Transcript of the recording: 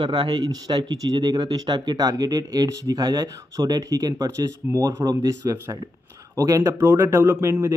कर रहा है, इस टाइप की चीज़ें देख रहा है, तो इस टाइप के टारगेटेड एड्स दिखाया जाए so that he can purchase more from this website. Okay, and the product development में।